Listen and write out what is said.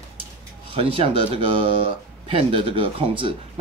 横向的这个 pan 的这个控制。